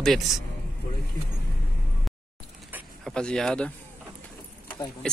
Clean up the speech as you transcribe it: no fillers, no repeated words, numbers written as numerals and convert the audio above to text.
Deles. Por aqui. Rapaziada.